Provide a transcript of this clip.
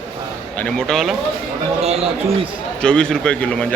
आणि मोठावाला? 24. 24 रुपये किलो म्हणजे.